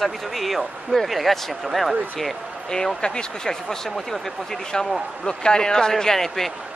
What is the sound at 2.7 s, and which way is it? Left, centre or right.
Speech, centre.